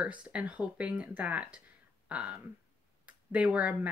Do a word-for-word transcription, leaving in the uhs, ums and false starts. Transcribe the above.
And hoping that um, they were a match.